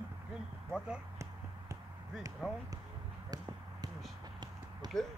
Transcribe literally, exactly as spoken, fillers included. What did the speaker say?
Drink water, breathe round, and finish. Okay?